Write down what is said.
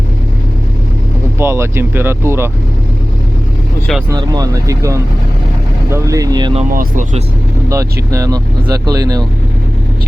Упала температура. Ну, сейчас нормально, тільки он давление на масло, щось датчик, наверное, заклинив.